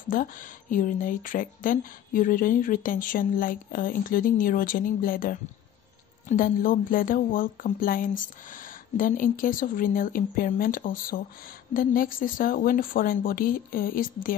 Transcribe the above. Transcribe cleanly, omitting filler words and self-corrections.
The urinary tract. Then urinary retention, like including neurogenic bladder. Then low bladder wall compliance. Then in case of renal impairment also. The next is when the foreign body is there.